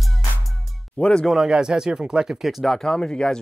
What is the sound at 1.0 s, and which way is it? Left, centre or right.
Music, left.